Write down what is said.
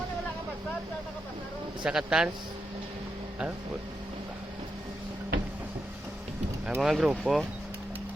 Isa ka tans. Ah, mga grupo.